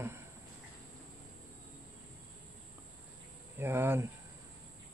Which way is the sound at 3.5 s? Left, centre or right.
Centre.